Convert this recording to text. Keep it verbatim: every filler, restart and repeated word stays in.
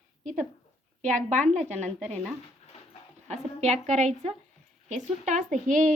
इथं पॅक बांधल्याच्या नंतर आहे ना, असं पॅक करायचं. हे सुट्टं असतं हे.